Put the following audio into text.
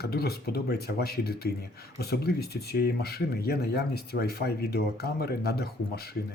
Дуже сподобається вашій дитині. Особливістю цієї машини є наявність Wi-Fi відеокамери на даху машини.